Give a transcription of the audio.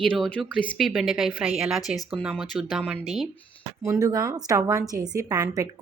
ఈరోజు క్రిస్పీ బెండకాయ ఫ్రై ఎలా చేసుకుందామో చూద్దామండి. ముందుగా స్టవ్ ఆన్ చేసి ప్యాన్.